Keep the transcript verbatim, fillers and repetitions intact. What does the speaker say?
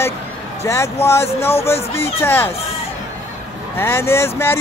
Jaguars Novas Vitas. And there's Matty.